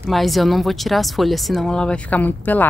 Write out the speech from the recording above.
Mas eu não vou tirar as folhas, senão ela vai ficar muito pelada.